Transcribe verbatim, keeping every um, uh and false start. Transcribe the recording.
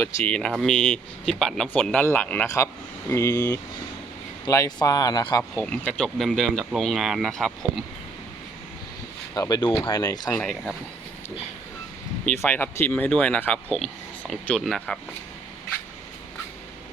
ตัว G นะครับ มีที่ปัดน้ำฝนด้านหลังนะครับ มี ไล่ฝ้านะครับผมกระจกเดิมๆจากโรงงานนะครับผม เราไปดูภายในข้างในกันครับ มีไฟทับทิมให้ด้วยนะครับผมสองจุดนะครับ